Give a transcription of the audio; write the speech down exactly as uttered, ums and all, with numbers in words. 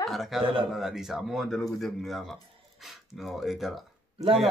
Harakaa kana dhiisa, ammoo waan dalagu deemnu yaama. No, eegala. لا.